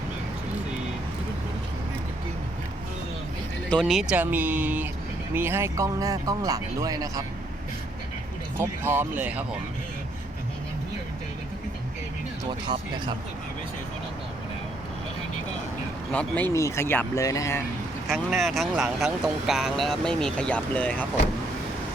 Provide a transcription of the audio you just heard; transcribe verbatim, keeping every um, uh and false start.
เชลซี เป็นคนชอบเล่นกับเกมแบบเนี้ย เออ ตัวนี้จะมีมีให้กล้องหน้ากล้องหลังด้วยนะครับ ครบพร้อมเลยครับผม แต่พอบอลถ้วยมันเจอกันสักแค่สองเกมเอง ตัวท็อปนะครับ เคยพาเปแอสเชเข้ารอบรองมาแล้ว แล้วครั้งนี้ก็เนี่ย น็อตไม่มีขยับเลยนะฮะ ทั้งหน้าทั้งหลังทั้งตรงกลางนะครับ ไม่มีขยับเลยครับผม